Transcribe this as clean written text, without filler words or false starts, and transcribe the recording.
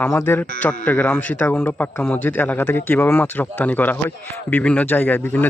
আমাদের চট্টগ্রাম সীতাকুণ্ড পাক্কা মসজিদ এলাকা থেকে কিভাবে মাছ রপ্তানি করা হয় বিভিন্ন জায়গায় বিভিন্ন।